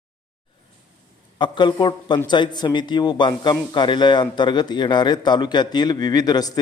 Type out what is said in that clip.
अक्कलकोट पंचायत समिती व बांधकाम कार्यालयाअंतर्गत येणारे तालुक्यातील विविध रस्ते.